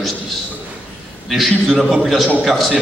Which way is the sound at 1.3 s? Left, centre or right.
Centre.